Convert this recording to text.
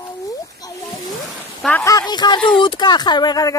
ბაყაყი ხარ თუ უტკა ხარ, ვეღარ.